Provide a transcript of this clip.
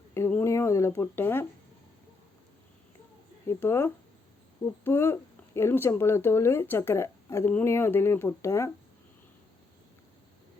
இது மூணையும் இதில் போட்டேன். இப்போது உப்பு, எலுமிச்சம்பழ தோல், சர்க்கரை, அது மூணையும் இதுலேயும் போட்டேன்.